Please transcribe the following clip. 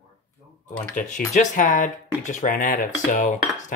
The one that she just had, we just ran out of, so it's time.